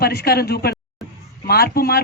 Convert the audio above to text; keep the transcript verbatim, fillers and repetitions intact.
పరిష్కారం చూపెడతారు. మార్పు మార్పు.